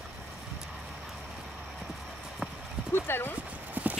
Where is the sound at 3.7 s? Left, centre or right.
Right.